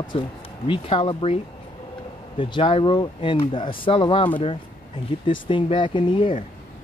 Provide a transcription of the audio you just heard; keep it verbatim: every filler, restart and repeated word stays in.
To recalibrate the gyro and the accelerometer and get this thing back in the air.